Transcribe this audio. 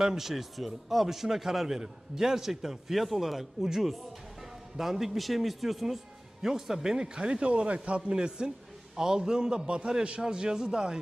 Ben bir şey istiyorum. Abi şuna karar verin. Gerçekten fiyat olarak ucuz, dandik bir şey mi istiyorsunuz? Yoksa beni kalite olarak tatmin etsin, aldığımda batarya şarj cihazı dahi.